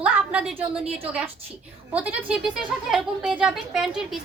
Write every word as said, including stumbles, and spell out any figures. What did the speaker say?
আপনাদের জন্য নিয়ে চলে আসছি। প্রতিটা থ্রি পিসের সাথে এরকম পেয়ে যাবেন প্যান্টের পিস।